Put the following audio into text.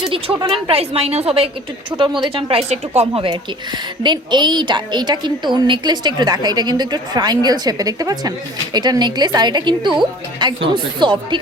যদি ছোট নেন প্রাইস মাইনাস হবে, একটু ছোটোর মধ্যে চান প্রাইসটা একটু কম হবে আর কি। দেন এইটা কিন্তু নেকলেসটা একটু দেখা, এটা কিন্তু একটু ট্রায়াঙ্গেল শেপে দেখতে পাচ্ছেন, এটা নেকলেস, আর এটা কিন্তু একদম সফট, ঠিক।